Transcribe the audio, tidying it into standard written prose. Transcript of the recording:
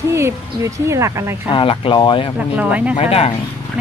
ที่อยู่ที่หลักอะไรคะ หลักร้อยครับ หลักร้อยนะคะ ไม้ด่าง